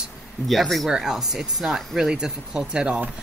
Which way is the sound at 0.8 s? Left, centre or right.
Centre.